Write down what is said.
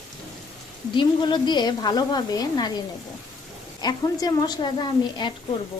ডিমগুলো দিয়ে ভালোভাবে নাড়িয়ে নেব। এখন যে মশলাটা আমি অ্যাড করব।